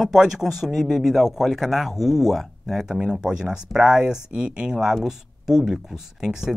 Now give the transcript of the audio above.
Não pode consumir bebida alcoólica na rua, né? Também não pode nas praias e em lagos públicos. Tem que ser